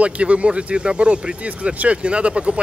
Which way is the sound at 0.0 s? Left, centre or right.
Right.